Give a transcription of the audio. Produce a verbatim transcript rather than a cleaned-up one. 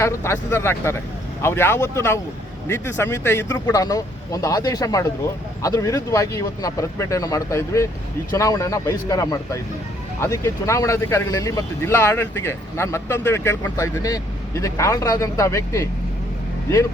ಯಾರು ತಹಸೀಲ್ದಾರ್ ಆಗ್ತಾರೆ. ಅವ್ರು ಯಾವತ್ತು ನಾವು ನೀತಿ ಸಂಹಿತೆ ಇದ್ರೂ ಕೂಡ ಒಂದು ಆದೇಶ ಮಾಡಿದ್ರು, ಅದ್ರ ವಿರುದ್ಧವಾಗಿ ಇವತ್ತು ನಾವು ಪ್ರತಿಭಟನೆ ಮಾಡ್ತಾ ಇದ್ವಿ. ಈ ಚುನಾವಣೆನ ಬಹಿಷ್ಕಾರ ಮಾಡ್ತಾ ಇದ್ವಿ. ಅದಕ್ಕೆ ಚುನಾವಣಾಧಿಕಾರಿಗಳಲ್ಲಿ ಮತ್ತು ಜಿಲ್ಲಾ ಆಡಳಿತಕ್ಕೆ ನಾನು ಮತ್ತೊಂದು ಕೇಳ್ಕೊಳ್ತಾ ಇದ್ದೀನಿ, ಇದಕ್ಕೆ ಕಾರಣರಾದಂಥ ವ್ಯಕ್ತಿ ಏನು.